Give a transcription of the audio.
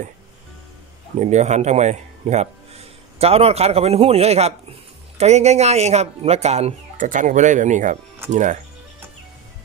นี่เดี๋ยวหันทางใหม่นี่ครับ ก็เอาน็อตขันเข้าไปในฮูนี่เลยครับ ก็ง่ายๆเองครับ หลักการก็ขันเข้าไปเลยแบบนี้ครับ นี่นะ